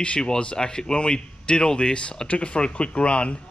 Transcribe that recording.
Issue was actually when we did all this, I took it for a quick run.